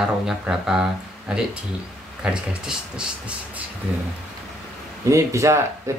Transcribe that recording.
Row-nya berapa, nanti di garis-garis tes tes tes tes gitu ya. Ini bisa.